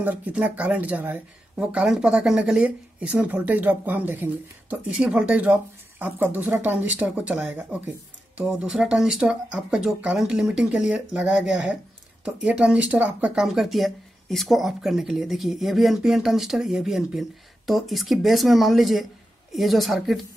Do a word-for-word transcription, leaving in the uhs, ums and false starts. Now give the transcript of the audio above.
अंदर कितना करंट जा रहा है, वो करंट पता करने के लिए इसमें वोल्टेज ड्रॉप को हम देखेंगे। तो इसी वोल्टेज ड्रॉप आपका दूसरा ट्रांजिस्टर को चलाएगा। ओके, तो दूसरा ट्रांजिस्टर आपका जो करंट लिमिटिंग के लिए लगाया गया है, तो ये ट्रांजिस्टर आपका काम करती है इसको ऑफ करने के लिए। देखिए ये भी N P N transistor, ये भी N P N. तो इसकी बेस में मान लीजिए ये जो सर्किट।